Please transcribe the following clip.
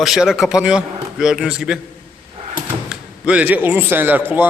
Başlayarak kapanıyor gördüğünüz gibi. Böylece uzun seneler kullan.